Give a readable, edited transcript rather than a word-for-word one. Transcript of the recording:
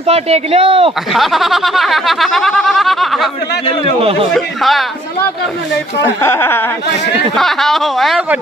Take लो।